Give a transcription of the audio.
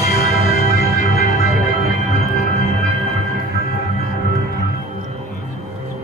(no speech)